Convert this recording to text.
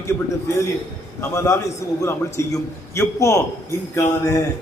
அமைக்கப்பட்ட ஃபேலின் அமலாக இஸ்ம் மஃஊல் அமல் செய்யும். எப்போ? இன்கான.